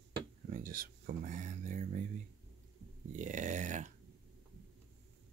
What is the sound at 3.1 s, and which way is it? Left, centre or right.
Speech, right.